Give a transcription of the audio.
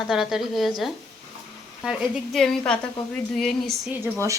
তাড়াতাড়ি হয়ে যায়। আর এদিক দিয়ে আমি পাতাকপি ধুয়ে নিচ্ছি, যে বসা।